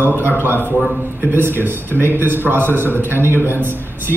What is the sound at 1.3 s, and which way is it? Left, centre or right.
A man's voice, right.